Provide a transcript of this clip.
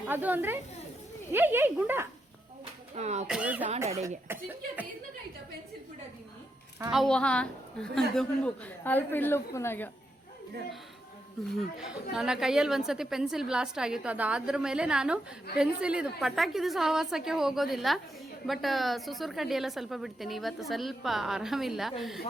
ಅದು ಅಂದರೆ ಏ ಏ ಗುಂಡ. ಹಾಂ, ಕ್ಲೋಸ್ ಆಂಡ್ ಅಡೆಗೆ. ಅವು ಹಾಂ ದುಂಬು ಅಲ್ಪ ಇಲ್ಲ ಉಪ್ಪುನಾಗ. ನನ್ನ ಕೈಯಲ್ಲಿ ಒಂದ್ಸತಿ ಪೆನ್ಸಿಲ್ ಬ್ಲಾಸ್ಟ್ ಆಗಿತ್ತು. ಅದಾದ್ರ ಮೇಲೆ ನಾನು ಪೆನ್ಸಿಲ್ ಇದು ಪಟಾಕಿದು ಸಹವಾಸಕ್ಕೆ ಹೋಗೋದಿಲ್ಲ. ಬಟ್ ಸುಸುರು ಕಡ್ಡಿ ಎಲ್ಲ ಸ್ವಲ್ಪ ಬಿಡ್ತೀನಿ. ಇವತ್ತು ಸ್ವಲ್ಪ ಆರಾಮಿಲ್ಲ.